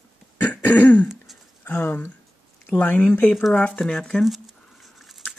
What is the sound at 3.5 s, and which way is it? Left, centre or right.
Speech, left.